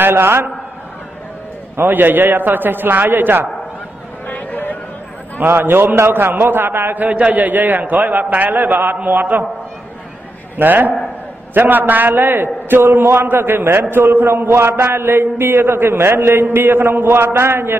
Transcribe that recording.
លអត់? អូ យាយយាយអត់ទៅចេះឆ្លើយទេចា។ មកញោមនៅខាងមុខថាដែលឃើញ ចា យាយយាយខាងក្រោយបើដែលទេ បើអត់មាត់ទៅណា ចឹងអត់ដែលទេ។ ជុលមន់ក៏គេមិនមែនជុលក្នុងវត្តដែរ លេងបៀក៏គេមិនមែនលេងបៀក្នុងវត្តដែរ។